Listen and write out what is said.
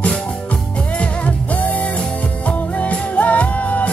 And players only love.